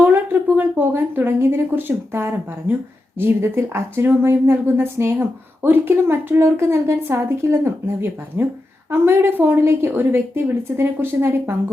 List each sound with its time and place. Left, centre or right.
0.0 s a woman's voice: right